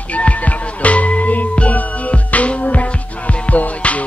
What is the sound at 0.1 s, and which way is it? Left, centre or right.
Music, left.